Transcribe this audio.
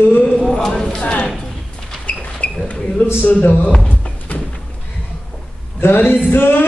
Good. All the time. You look so dull. God is good.